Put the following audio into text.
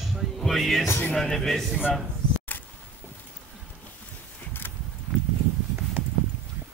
Koji jesi na nebesima.